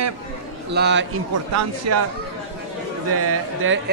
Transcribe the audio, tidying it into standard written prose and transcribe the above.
La importancia de